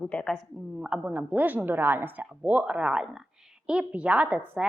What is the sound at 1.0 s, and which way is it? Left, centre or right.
A woman's voice, right.